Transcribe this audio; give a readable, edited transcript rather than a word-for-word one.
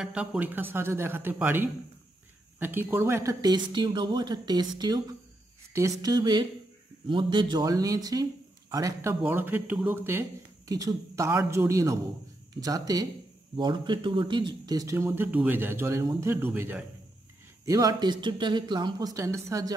একটা পরীক্ষার সাহায্যে দেখাতে পারি। না কি করব, একটা টেস্ট টিউব নেবো, একটা টেস্ট টিউবের মধ্যে জল নিয়েছি আর একটা বরফের টুকরোতে কিছু তার জড়িয়ে নেবো, যাতে বরফের টুকরোটি টেস্ট টিউবের মধ্যে ডুবে যায়, জলের মধ্যে ডুবে যায়। এবার টেস্ট টিউবটাকে ক্লাম্প ও স্ট্যান্ডের সাহায্যে।